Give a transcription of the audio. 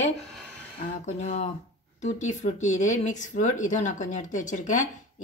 கொஞ்சம் tutti frutti, இது mix fruit, இதுவும் நான் கொஞ்சம் எடுத்து வச்சுருக்கேன்.